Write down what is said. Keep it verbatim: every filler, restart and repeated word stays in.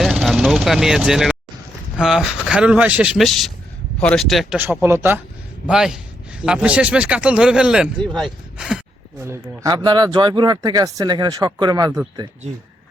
আর নৌকা নিয়ে জেলে। খায়রুল ভাই শেষমেশ ফরেস্টে একটা সফলতা। ভাই, আপনি শেষমেশ কাতল ধরে ফেললেন। জি ভাই। আপনারা জয়পুরহাট থেকে আসছেন এখানে শখ করে মাছ ধরতে। জি।